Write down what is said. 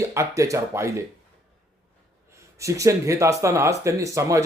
अत्याचार पाहिले. शिक्षण घेत असतानाच त्यांनी समाज.